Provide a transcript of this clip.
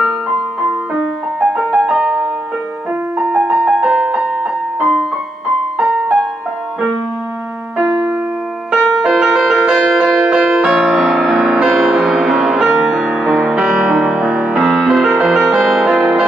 (no speech)